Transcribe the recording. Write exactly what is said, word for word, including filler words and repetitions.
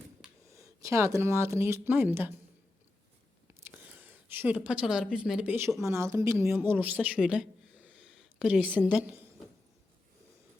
Kağıdını mağdını yırtmayayım da. Şöyle paçaları büzmeli bir eşofman aldım. Bilmiyorum olursa şöyle grisinden.